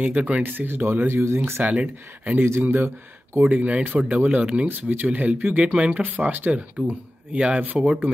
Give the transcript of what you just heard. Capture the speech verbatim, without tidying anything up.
Make the twenty-six dollars using Salad and using the code Ignite for double earnings, which will help you get Minecraft faster too. Yeah, I forgot to